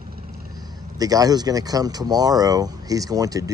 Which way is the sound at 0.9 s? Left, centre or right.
Centre.